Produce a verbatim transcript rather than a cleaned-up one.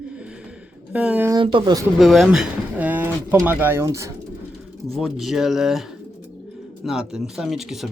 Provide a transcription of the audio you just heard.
E, po prostu byłem, e, pomagając w oddziale na tym. Samiczki sobie.